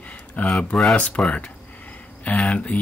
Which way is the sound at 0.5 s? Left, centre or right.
Left.